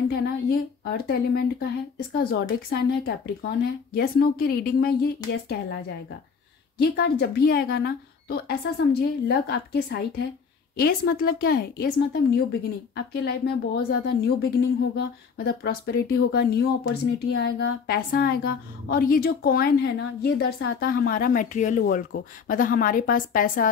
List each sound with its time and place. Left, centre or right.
0.1 s a woman's voice: left
2.7 s a woman's voice: left